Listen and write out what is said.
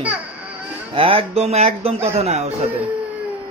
একদম একদম কথা না ওর সাথে।